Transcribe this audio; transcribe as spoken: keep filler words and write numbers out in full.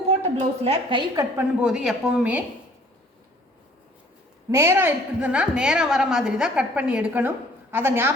போட்ட ப்ளவுஸில் கை கட் பண்ணும்போது எப்போவுமே நேராக இருக்குதுன்னா நேராக வர மாதிரி தான் கட் பண்ணி எடுக்கணும். அதை ஞாபகம்.